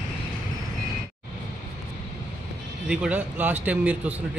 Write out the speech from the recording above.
ఇది కూడా last time మీరు చూస్తున్నట్టు.